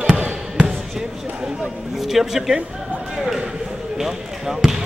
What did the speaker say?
Is this a championship game? No? No.